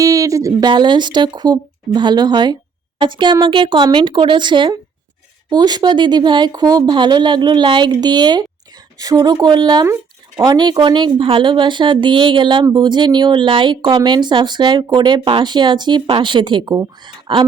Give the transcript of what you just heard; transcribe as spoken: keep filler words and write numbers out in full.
ব্যালেন্সটা খুব ভালো হয়। আজকে আমাকে কমেন্ট করেছে পুষ্পা দিদিভাই, খুব ভালো লাগলো, লাইক দিয়ে শুরু করলাম, অনেক অনেক ভালোবাসা দিয়ে গেলাম, বুঝে নিও, like comment subscribe করে পাশে আছি, পাশে থেকো।